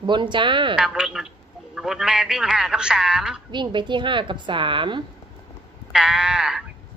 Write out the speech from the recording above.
บนจ้า บนแม่วิ่ง 5 กับ 3 วิ่งไปที่ 5 กับ 3 จ้า